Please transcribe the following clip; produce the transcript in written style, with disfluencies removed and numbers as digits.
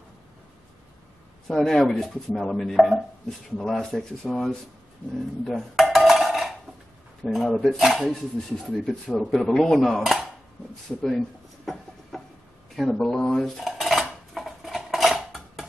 So now we just put some aluminium in. This is from the last exercise, and plenty of other bits and pieces. This used to be a little bit of a lawnmower. It's been cannibalised.